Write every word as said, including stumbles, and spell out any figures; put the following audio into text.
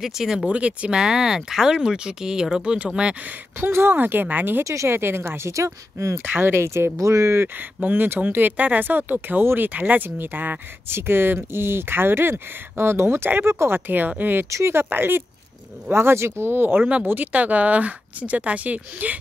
내릴지는 모르겠지만 가을 물주기 여러분 정말 풍성하게 많이 해주셔야 되는 거 아시죠? 음, 가을에 이제 물 먹는 정도에 따라서 또 겨울이 달라집니다. 지금 이 가을은 어, 너무 짧을 것 같아요. 예, 추위가 빨리 와가지고 얼마 못 있다가 진짜 다시.